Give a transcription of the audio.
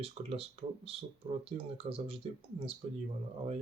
Для супротивника завжди несподівано, але.